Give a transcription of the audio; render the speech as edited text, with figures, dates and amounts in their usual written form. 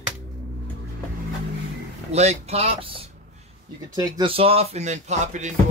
Leg pops. You can take this off and then pop it into